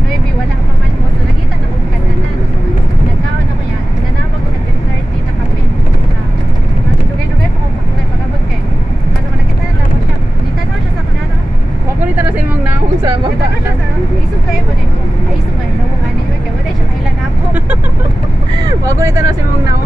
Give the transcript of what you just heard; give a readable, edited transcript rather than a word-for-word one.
9 wala pa man mo. So nakita na kong kananan. Nagkaon ako niya, nanawag siya 10:30 na kapin. Dugay-dugay pa ko pakulay pag-abot kay. Ano ko nakita na lang ko siya. Nitanaw siya sa kunano. Wa ko nito na sa imong naong sa baba. Nitanaw siya sa isog kayo ba ko. Ay isog kayo no ani kay wala siya kailan ako. Wa ko nito na sa imong naong.